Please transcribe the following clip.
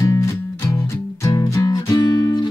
(no speech)